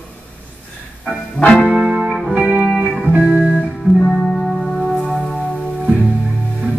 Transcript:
(no speech)